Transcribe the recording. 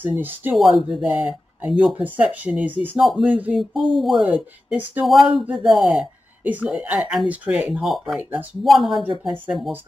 is still over there, and your perception is it's not moving forward. They're still over there. It's not, and it's creating heartbreak. That's 100% what's